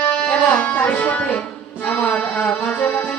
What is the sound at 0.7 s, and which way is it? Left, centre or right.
Speech, left.